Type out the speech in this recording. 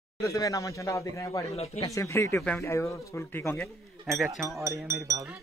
दोस्तों, मेरा नाम अंशुल, आप देख रहे हैं पहाड़ी ब्लॉग। तो कैसे मेरी YouTube family, I hope full ठीक होंगे। मैं भी अच्छा हूँ। और ये मेरी भाभी।